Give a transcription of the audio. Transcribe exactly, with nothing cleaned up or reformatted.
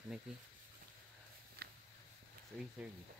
Maybe. three thirty.